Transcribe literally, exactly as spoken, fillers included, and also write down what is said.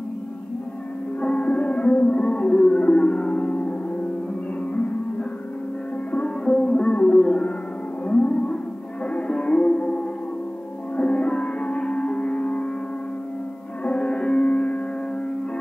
(no speech)